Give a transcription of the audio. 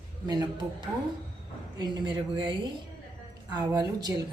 మినప్పప్పు, ఎండుమిరపకాయ, ఆవాలు, జీలకర్ర.